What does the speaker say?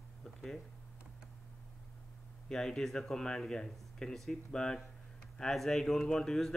Okay, yeah, it is the command, guys. Can you see? But as I don't want to use